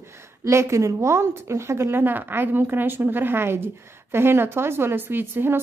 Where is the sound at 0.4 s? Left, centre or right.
Right.